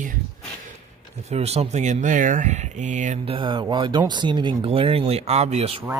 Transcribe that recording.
If there was something in there, and while I don't see anything glaringly obvious wrong.